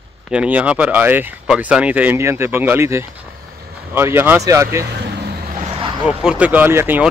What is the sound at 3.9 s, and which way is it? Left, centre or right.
Speech, right.